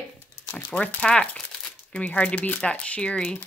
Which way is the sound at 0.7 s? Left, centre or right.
Left.